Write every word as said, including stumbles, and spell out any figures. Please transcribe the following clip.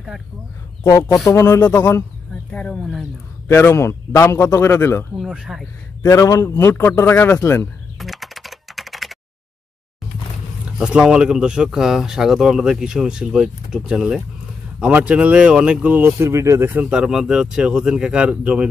কত মন হইলো তখন? তেরো মন হইলো। তেরো মন। দাম কত করে দিল? উনষাট। তেরো মন মোট কত টাকা বেচলেন? আসসালামু আলাইকুম দর্শক, স্বাগতম আপনাদের কৃষি শিল্প ইউটিউব চ্যানেলে। আমার চ্যানেলে অনেকগুলো লতির ভিডিও দেখছেন, তার মধ্যে হচ্ছে হোসেন কাকার জমির।